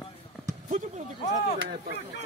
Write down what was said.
Futu-mă de cu.